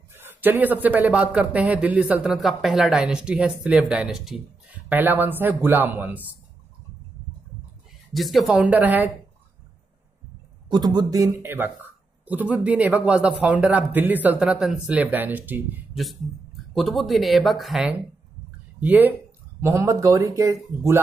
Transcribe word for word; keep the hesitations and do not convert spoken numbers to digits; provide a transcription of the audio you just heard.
चलिए सबसे पहले बात करते हैं दिल्ली सल्तनत का पहला डायनेस्टी है स्लेव डायनेस्टी। पहला वंश है गुलाम वंश, जिसके फाउंडर हैं Qutubuddin Aibak. Qutubuddin Aibak was the founder of Delhi Sultanate and slave dynasty. जो कुतुबुद्दीन ऐबक हैं ये मोहम्मद गौरी के गुलाम।